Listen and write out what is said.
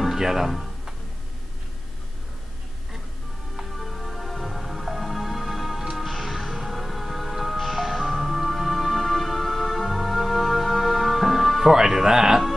Get him. Before I do that,